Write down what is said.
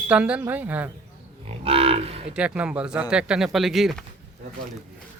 টান দেন ভাই। হ্যাঁ, এটা এক নাম্বার, যাতে একটা নেপালি গির। নেপালি।